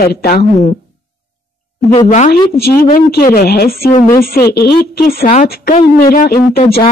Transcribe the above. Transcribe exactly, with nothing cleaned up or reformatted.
करता हूँ। विवाहित जीवन के रहस्यों में से एक के साथ कल मेरा इंतजार।